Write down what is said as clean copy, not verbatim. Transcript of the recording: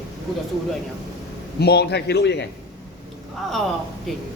คู่ต่อสู้ด้วยเงี้ยครับ มองทาเครุยังไง ก็เก่ง